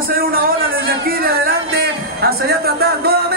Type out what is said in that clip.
Hacer una ola desde aquí de adelante hacia allá atrás nuevamente.